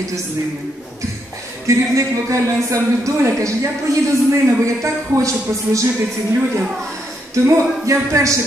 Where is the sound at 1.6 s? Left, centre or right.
Right.